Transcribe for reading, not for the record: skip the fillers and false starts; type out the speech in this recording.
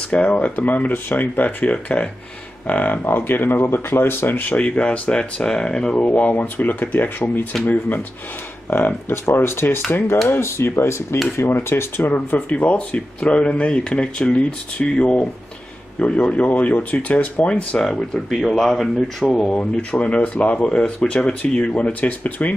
Scale. At the moment it's showing battery okay. I'll get in a little bit closer and show you guys that in a little while once we look at the actual meter movement. As far as testing goes, you basically, if you want to test 250 volts, you throw it in there, you connect your leads to your two test points, whether it be your live and neutral or neutral and earth, live or earth, whichever two you want to test between.